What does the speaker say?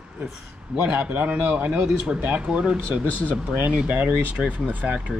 If what happened, I don't know. I know these were back ordered, so this is a brand new battery straight from the factory.